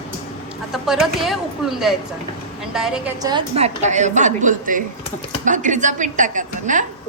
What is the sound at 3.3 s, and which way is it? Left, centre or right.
A woman's voice, centre.